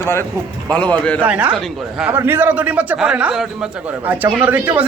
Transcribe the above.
পারে খুব ভালোভাবে এটা তাই না? স্টার্টিং করে। হ্যাঁ। আবার নিজেরা তো ডিম বাচ্চা করে না? নিজেরা ডিম বাচ্চা করে ভাই। আচ্ছা বন্ধুরা, দেখতে পাচ্ছেন।